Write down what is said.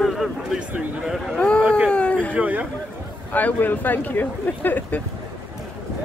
From these things, you know. Okay, enjoy, yeah? I will, thank you.